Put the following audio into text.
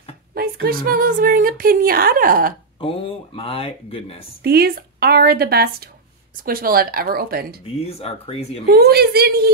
My Squishmallow's wearing a piñata. Oh my goodness. These are the best Squishmallow I've ever opened. These are crazy amazing. Who is in